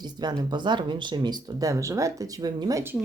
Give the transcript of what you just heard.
Різдвяний базар в інше місто. Де ви живете, чи ви в Німеччині?